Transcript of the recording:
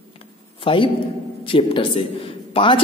5 chapter से। 5।